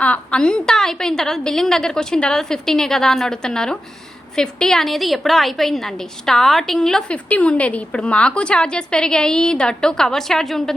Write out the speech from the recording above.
అంతా అయిపోయిన తర్వాత బిల్లింగ్ దగ్గరకు వచ్చిన తర్వాత 50నే కదా అని అడుగుతున్నారు. 50 అనేది ఎప్పుడో అయిపోయిందండి. స్టార్టింగ్లో 50 ఉండేది. ఇప్పుడు మాకు ఛార్జెస్ పెరిగాయి, that cover charge ఉంటుంది.